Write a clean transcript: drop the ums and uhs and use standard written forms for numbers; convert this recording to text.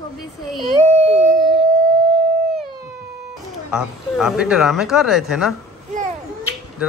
भी सही। आप भी ड्रामे कर रहे थे ना?